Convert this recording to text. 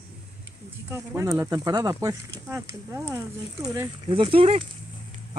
Bueno, la temporada, pues. Ah, temporada de octubre. ¿Desde octubre?